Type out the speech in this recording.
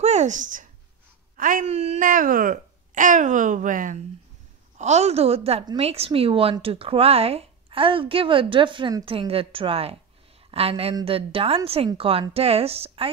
Quest. I never, ever win. Although that makes me want to cry, I'll give a different thing a try. And in the dancing contest, I